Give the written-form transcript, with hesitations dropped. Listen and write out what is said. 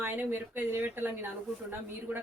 ఆయన మిరపకాయ తినబెట్టాలని నేను అనుకుంటున్నా. మీరు కూడా.